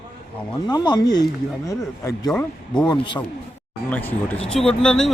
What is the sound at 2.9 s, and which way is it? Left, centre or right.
Speech, centre.